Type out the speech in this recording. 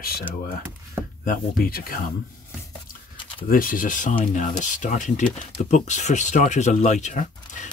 So that will be to come. But this is a sign now. They're starting to, the books for starters are lighter.